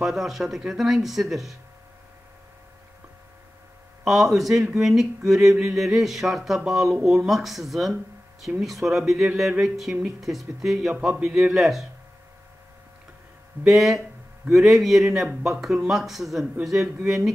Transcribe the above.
İfade aşağıdakilerden hangisidir? A. Özel güvenlik görevlileri şarta bağlı olmaksızın kimlik sorabilirler ve kimlik tespiti yapabilirler. B. Görev yerine bakılmaksızın özel güvenlik